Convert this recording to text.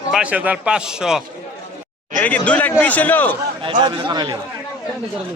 22,500। এটা কি 2 লাখ 20 হলো?